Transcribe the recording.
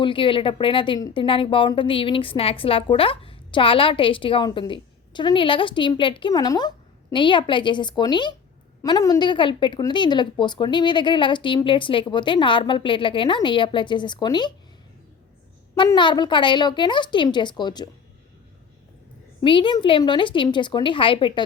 స్కూల్కి వెళ్ళేటప్పుడైనా తినడానికి బాగుంటుంది. ఈవినింగ్ స్నాక్స్ లా కూడా చాలా టేస్టీగా ఉంటుంది. చూడండి, ఇలాగ స్టీమ్ ప్లేట్కి మనము నెయ్యి అప్లై చేసేసుకొని మనం ముందుగా కలిపి పెట్టుకున్నది ఇందులోకి పోసుకోండి. మీ దగ్గర ఇలాగ స్టీమ్ ప్లేట్స్ లేకపోతే నార్మల్ ప్లేట్లకైనా నెయ్యి అప్లై చేసేసుకొని మనం నార్మల్ కడాయిలోకైనా స్టీమ్ చేసుకోవచ్చు. మీడియం ఫ్లేమ్లోనే స్టీమ్ చేసుకోండి, హై పెట్టొద్దు.